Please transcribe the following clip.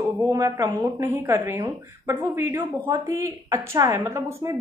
वो मैं प्रमोट नहीं कर रही हूँ, बट वो वीडियो बहुत ही अच्छा है। मतलब उसमें।